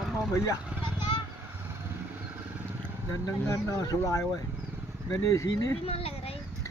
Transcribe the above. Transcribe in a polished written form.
भैया नंगा ना छुड़ाए हुए गणेश ही ने। लग रही।